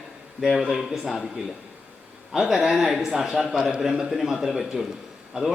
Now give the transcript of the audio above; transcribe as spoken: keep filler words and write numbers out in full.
ദേവതകൾക്ക് സാധിക്കില്ല. അത് തരാനായിട്ട് സാക്ഷാൽ പരബ്രഹ്മത്തിന് മാത്രമേ പറ്റുള്ളൂ. അതുകൊണ്ട്.